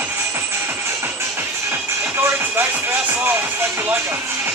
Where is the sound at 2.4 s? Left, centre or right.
Right.